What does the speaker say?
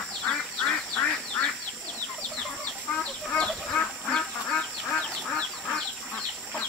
(no speech)